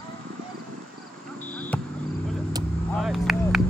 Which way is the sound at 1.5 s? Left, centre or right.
Centre.